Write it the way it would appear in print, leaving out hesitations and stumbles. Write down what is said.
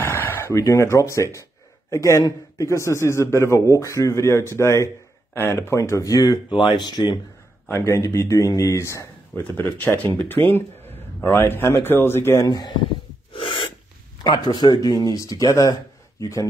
We're doing a drop set. Again, because this is a bit of a walkthrough video today and a point of view live stream, I'm going to be doing these with a bit of chatting between. All right, hammer curls again. I prefer doing these together. You can